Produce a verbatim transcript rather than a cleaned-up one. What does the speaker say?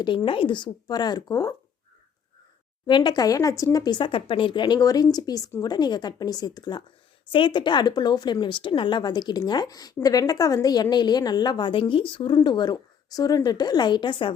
இது சூப்பராக இருக்கும். வெண்டைக்காயை நான் சின்ன பீஸாக கட் பண்ணியிருக்கிறேன். நீங்கள் ஒரு இன்ச்சு பீஸ்க்கும் கூட நீங்கள் கட் பண்ணி சேர்த்துக்கலாம். சேர்த்துட்டு அடுப்பு லோ ஃப்ளேமில் வச்சுட்டு நல்லா வதக்கிடுங்க. இந்த வெண்டைக்காய் வந்து எண்ணெயிலேயே நல்லா வதங்கி சுருண்டு வரும். சுருண்டுட்டு லைட்டாக செவ.